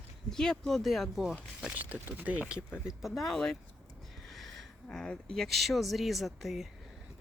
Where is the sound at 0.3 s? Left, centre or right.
Centre.